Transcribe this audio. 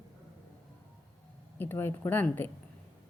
ఇటువైపు కూడా అంతే.